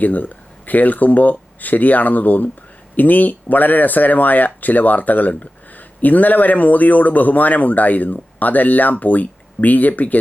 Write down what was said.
കേൾക്കുമ്പോൾ ശരിയാണെന്ന് തോന്നും. ഇനി വളരെ രസകരമായ ചില വാർത്തകളുണ്ട്. ഇന്നലെ വരെ മോദിയോട് ബഹുമാനമുണ്ടായിരുന്നു, അതെല്ലാം പോയി. BJPക്ക്.